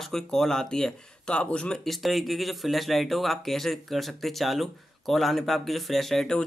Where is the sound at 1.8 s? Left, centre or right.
Centre.